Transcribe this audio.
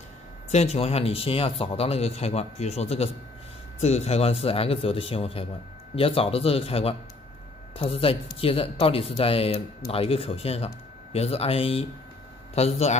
这样情况下，你先要找到那个开关，比如说这个开关是 X 轴的限位开关，你要找到这个开关，它是在接在到底是在哪一个口线上？比如是 IN1，它是这。